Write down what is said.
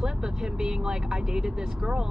Clip of him being like, I dated this girl.